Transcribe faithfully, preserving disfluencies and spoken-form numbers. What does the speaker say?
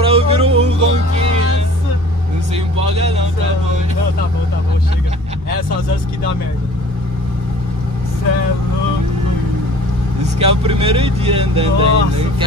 Pra ouvir um ronquinho. Não se empolga não, tá bom. Não, tá bom, tá bom, chega. É essas horas que dá merda. Cê é louco. Isso que é o primeiro dia andando Nossa, ainda.